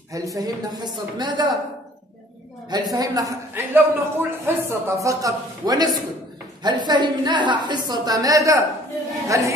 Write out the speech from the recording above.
هل فهمنا حصة ماذا؟ هل فهمنا؟ لو نقول حصة فقط ونسكت، هل فهمناها حصة ماذا؟ هل